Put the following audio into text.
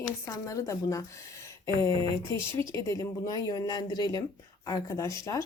İnsanları da buna teşvik edelim, buna yönlendirelim arkadaşlar.